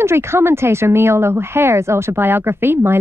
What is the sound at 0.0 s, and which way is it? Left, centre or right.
Speech, right.